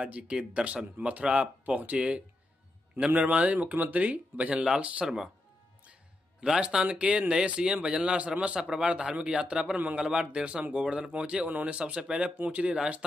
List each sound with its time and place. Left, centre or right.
0.0 s a man's voice: right
5.0 s speech: centre
6.4 s a man's voice: right